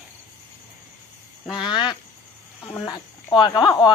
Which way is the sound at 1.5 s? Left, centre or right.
Left.